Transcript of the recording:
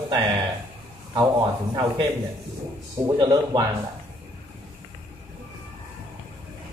ตั้งแต่เทาอ่อนถึงเทาเข้มเนี่ยครูก็จะเริ่มวางละ